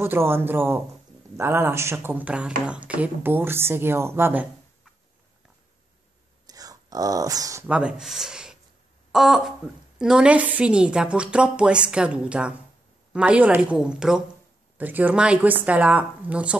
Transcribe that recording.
Potrò, andrò alla Lush a comprarla. Che borse che ho, vabbè. Vabbè. Oh, non è finita, purtroppo è scaduta, ma io la ricompro perché ormai questa è la, non so.